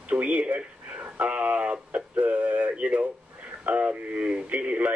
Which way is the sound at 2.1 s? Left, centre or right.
Right.